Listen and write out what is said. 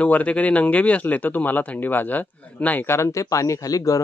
वरती कधी नंगे बी असले तर तुम्हाला थंडी वाजत नाही, कारण ते पाणी खाली गरम.